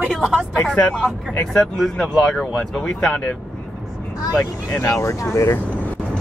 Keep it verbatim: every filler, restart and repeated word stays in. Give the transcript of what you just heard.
We lost our Except, vlogger. Except losing the vlogger once, but we found it like an hour or two later.